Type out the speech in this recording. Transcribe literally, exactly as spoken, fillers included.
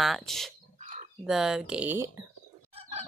Match the gate.